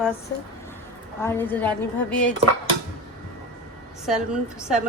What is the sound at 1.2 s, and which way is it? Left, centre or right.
A woman's voice, centre.